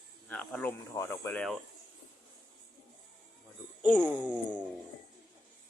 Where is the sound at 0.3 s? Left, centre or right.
Centre.